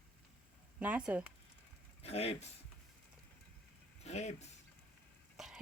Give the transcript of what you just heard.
Nase. Krebs. Krebs.